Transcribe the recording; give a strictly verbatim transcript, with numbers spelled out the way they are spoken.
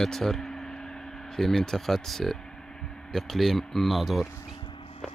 متر في منطقة إقليم الناظور.